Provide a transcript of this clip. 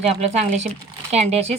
म्हणजे आपलं चांगली अशी कँडी अशी.